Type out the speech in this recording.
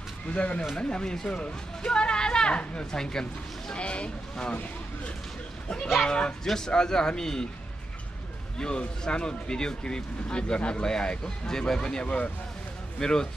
पूजा गर्ने भन्दा नि हामी यसो छाङ्कन। जस आज हामी यो सानो भिडियो क्लिप गर्नको लागि आएको, जे भए पनि अब मेरो।